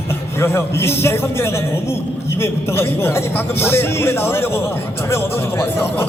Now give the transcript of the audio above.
이거 형 이게 시작합니다가 너무 입에 붙어가지고. 아니, 방금 노래 나오려고 조명 어두워진 거 봤어?